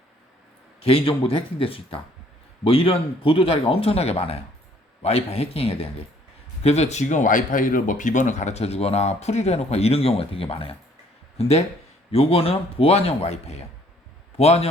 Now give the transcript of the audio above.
개인정보도 해킹될 수 있다. 뭐 이런 보도자료가 엄청나게 많아요. 와이파이 해킹에 대한 게. 그래서 지금 와이파이를 뭐 비번을 가르쳐 주거나 프리로 해놓거나 이런 경우가 되게 많아요. 근데 요거는 보안형 와이파이예요. 보안형.